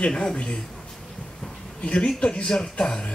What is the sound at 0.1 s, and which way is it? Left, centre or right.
Speech, left.